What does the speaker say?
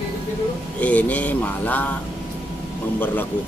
Ini malah memberlakukan.